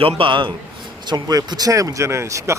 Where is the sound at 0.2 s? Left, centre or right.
Right.